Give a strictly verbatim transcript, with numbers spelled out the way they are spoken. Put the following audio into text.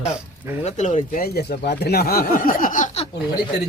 உன் முகத்துல ஒரு சேஞ்சஸை பார்த்தேன்னா. ஒரு ஒளி தெரிஞ்சு.